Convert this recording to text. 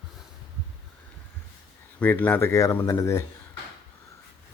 വീട്ടിനകത്ത് കയറുമ്പം തന്നെ.